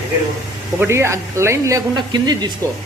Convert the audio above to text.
ఒకటి లైన్ లేకుండా కింది తీసుకో.